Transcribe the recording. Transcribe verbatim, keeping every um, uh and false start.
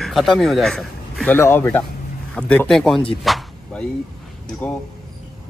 खत्म ही हो जाए सब। चलो आओ बेटा, अब देखते हैं कौन जीतता है। भाई देखो।